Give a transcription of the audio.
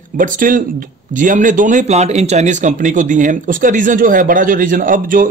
But still GM ने दोनों ही plant in Chinese company को दिए हैं। उसका रीजन जो है, बड़ा जो रीजन, अब जो